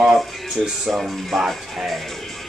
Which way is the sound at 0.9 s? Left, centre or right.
Centre.